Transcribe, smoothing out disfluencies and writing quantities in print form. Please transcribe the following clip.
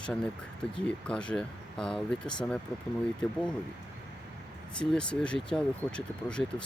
Священник тоді каже: а ви те саме пропонуєте Богові? Ціле своє життя ви хочете прожити в